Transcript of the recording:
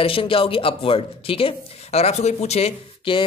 Direction क्या होगी, upward, ठीक है। अगर आपसे कोई पूछे कि